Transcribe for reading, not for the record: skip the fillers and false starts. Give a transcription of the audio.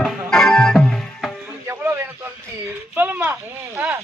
உனக்கு எவ்வளவு வேணும் சொல்லுடி. சொல்லுமா.